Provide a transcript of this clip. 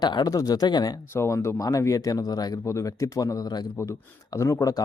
ಆಡೋದ್ರ ಜೊತೆಗೇನೆ ಸೊ ಒಂದು ಮಾನವೀಯತೆ ಅನ್ನೋದಾಗಿರ್ಬೋದು, ವ್ಯಕ್ತಿತ್ವ ಅನ್ನೋದಾಗಿರ್ಬೋದು, ಅದನ್ನು ಕೂಡ.